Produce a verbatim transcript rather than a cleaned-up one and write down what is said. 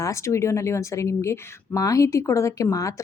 Last ವಿಡಿಯೋನಲ್ಲಿ ಒಂದ್ಸರಿ ನಿಮಗೆ ಮಾಹಿತಿ ಕೊಡೋದಕ್ಕೆ ಮಾತ್ರ.